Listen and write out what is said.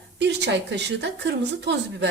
1 çay kaşığı da kırmızı toz biber.